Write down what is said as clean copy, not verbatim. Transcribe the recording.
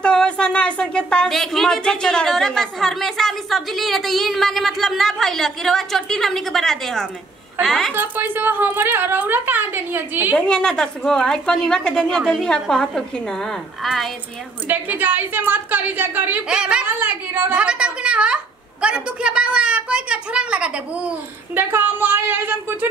तो ऐसा ना ऐसा के तार देखी दीदी जी, रौरा पास हमेशा हमनी सब्जी ली ना तो इन माने मतलब ना भइल कि रौरा चोटी हमनी के बना दे हम। सब पैसा हमरे रौरा कहाँ देनी है जी? देनी है ना 10 गो आई कनिवा के देनी है, देली है कहत कि ना। आए दिया हो। देखी जा, ऐसे मत करी जा, गरीब के ना लागी रौरा। भगत कि ना हो, गरीब दुखिया बाबा कोई के छरंग लगा देबू। देखो हम आई ऐसन कुछ।